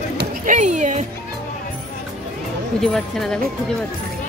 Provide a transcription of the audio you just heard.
খুঁজে পাচ্ছে না, দেখো খুঁজে পাচ্ছে না।